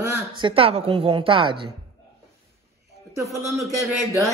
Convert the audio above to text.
Você tava com vontade? Eu tô falando que é verdade.